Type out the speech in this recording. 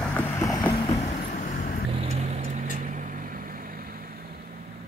(no speech)